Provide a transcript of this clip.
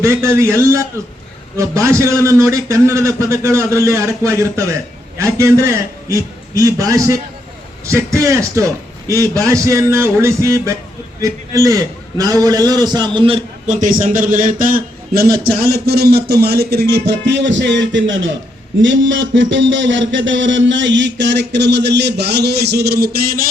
ಬೇಕಾದ ಎಲ್ಲ ಭಾಷೆಗಳನ್ನು ನೋಡಿ ಕನ್ನಡದ ಪದಗಳು ಅದರಲ್ಲಿ ಅಡಕವಾಗಿರ್ತವೆ. ಯಾಕೆಂದ್ರೆ ಈ ಭಾಷೆ ಶಕ್ತಿಯೇ ಅಷ್ಟು. ಈ ಭಾಷೆಯನ್ನ ಉಳಿಸಿ ಬೆಳೆಸುವ ನಿಟ್ಟಿನಲ್ಲಿ ನಾವುಗಳೆಲ್ಲರೂ ಸಹ ಮುನ್ನಡೆಯಬೇಕು ಅಂತ ಈ ಸಂದರ್ಭದಲ್ಲಿ ಹೇಳ್ತಾ, ನನ್ನ ಚಾಲಕರು ಮತ್ತು ಮಾಲೀಕರಿಗೆ ಪ್ರತಿ ವರ್ಷ ಹೇಳ್ತೀನಿ ನಾನು, ನಿಮ್ಮ ಕುಟುಂಬ ವರ್ಗದವರನ್ನ ಈ ಕಾರ್ಯಕ್ರಮದಲ್ಲಿ ಭಾಗವಹಿಸುವುದರ ಮುಖೇನ.